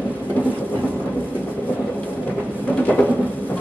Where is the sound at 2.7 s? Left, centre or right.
Left.